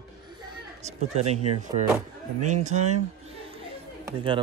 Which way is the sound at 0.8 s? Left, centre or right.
Right.